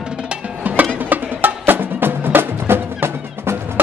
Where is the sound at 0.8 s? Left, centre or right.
Right.